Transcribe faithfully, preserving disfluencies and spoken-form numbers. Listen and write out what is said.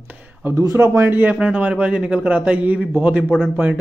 अब दूसरा पॉइंट ये है फ्रेंड हमारे पास ये निकल कर आता है, ये भी बहुत इंपॉर्टेंट पॉइंट।